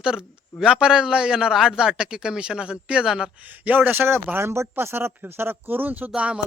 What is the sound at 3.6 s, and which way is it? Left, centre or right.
Speech, right.